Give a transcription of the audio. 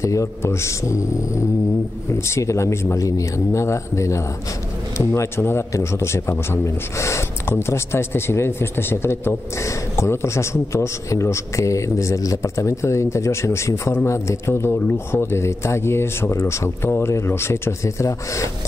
Interior pues sigue la misma línea, nada de nada. No ha hecho nada que nosotros sepamos al menos. Contrasta este silencio, este secreto, con otros asuntos en los que desde el Departamento de Interior se nos informa de todo lujo de detalles sobre los autores, los hechos, etcétera.